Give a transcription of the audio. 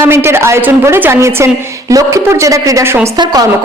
টুর্নামেন্টের আয়োজন বলে জানিয়েছেন লক্ষ্মীপুর জেলা ক্রীড়া সংস্থার কর্মকর্তা।